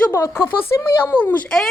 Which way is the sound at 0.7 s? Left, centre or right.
Left.